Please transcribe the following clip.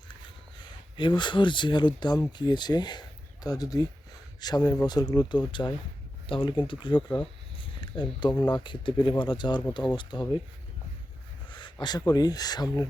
এবছর যে আলুর দাম গিয়েছে তা যদি সামনের বছরগুলোতেও যায়, তাহলে কিন্তু কৃষকরা একদম না খেতে পেরে মারা যাওয়ার মতো অবস্থা হবে। আশা করি সামনের।